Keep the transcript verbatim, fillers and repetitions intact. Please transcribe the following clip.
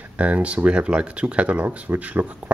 And so we have like two catalogs which look quite